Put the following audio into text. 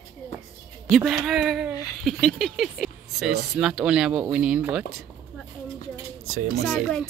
Yes. You better. So it's not only about winning, but enjoy. So you must So I'm going